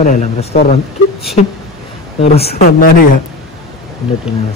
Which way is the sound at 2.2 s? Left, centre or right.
Centre.